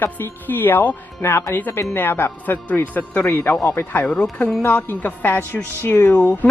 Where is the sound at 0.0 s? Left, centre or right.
Left.